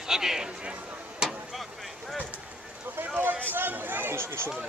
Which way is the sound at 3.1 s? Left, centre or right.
Right.